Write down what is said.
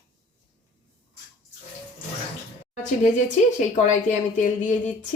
মাছ ভেজেছি, সেই কড়াইতে আমি তেল দিয়ে দিচ্ছি।